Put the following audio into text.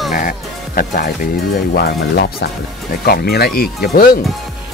นะฮะกระจายไปเรื่อยๆวางมันรอบเสาในกล่องมีอะไรอีกอย่าเพิ่ง